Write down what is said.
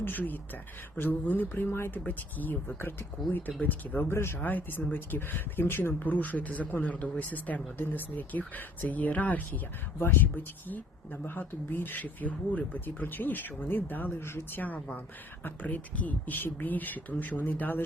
Засуджуєте, можливо, ви не приймаєте батьків, ви критикуєте батьків, ви ображаєтесь на батьків, таким чином порушуєте закони родової системи, один із яких це ієрархія. Ваші батьки набагато більші фігури по тій причині, що вони дали життя вам, а предки іще більші, тому що вони дали.